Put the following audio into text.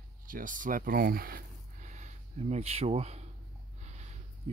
Just slap it on and make sure you